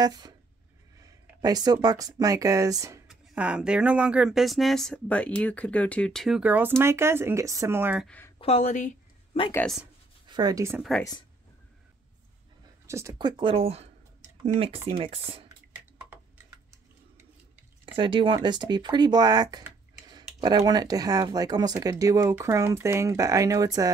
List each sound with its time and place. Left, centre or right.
0.0 s speech: centre
8.4 s a woman's voice: left
9.5 s speech: centre
10.2 s speech: centre
10.8 s speech: centre
12.8 s speech: centre
17.9 s speech: right